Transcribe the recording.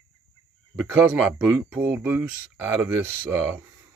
Because my boot pulled loose out of this